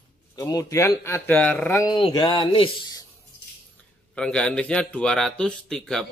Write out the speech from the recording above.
Kemudian ada rengganis. Rengganisnya 230.